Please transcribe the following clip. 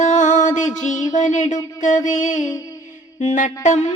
ജീവനെടുക്കവേ നട്ടം.